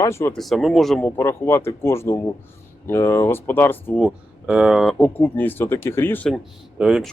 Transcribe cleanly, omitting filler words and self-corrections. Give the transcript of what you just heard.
Ми можемо порахувати кожному господарству окупність отаких рішень. Якщо